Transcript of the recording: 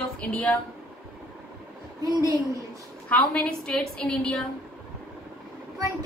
Of India? Hindi, English. How many states in India? 20.